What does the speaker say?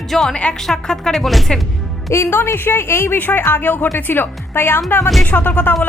জন এক সাক্ষাৎকারে বলেছেন, ইন্দোনেশিয়ায় এই বিষয় আগেও ঘটেছিল, তাই আমরা আমাদের সতর্কতা।